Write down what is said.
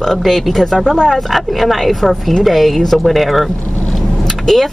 Update because I realized I've been MIA for a few days or whatever. If